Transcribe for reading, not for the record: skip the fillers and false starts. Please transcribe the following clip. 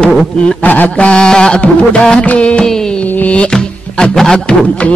Aga kuda ni, aga aku.